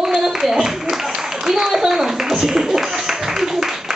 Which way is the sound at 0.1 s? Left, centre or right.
Centre.